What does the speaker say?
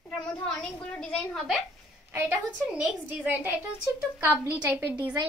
এটার মধ্যে অনেকগুলো ডিজাইন হবে। আর এটা হচ্ছে নেক্সট ডিজাইনটা, এটা হচ্ছে একটু কাবলি টাইপের ডিজাইন।